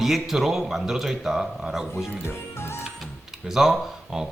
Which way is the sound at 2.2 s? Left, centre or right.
Left.